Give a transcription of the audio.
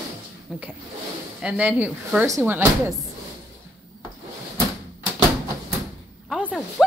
Okay. And then first he went like this. I was like, what?